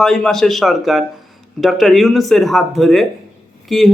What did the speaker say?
6 মাসের সরকার ডক্টর ইউনূসের হাত ধরে কি।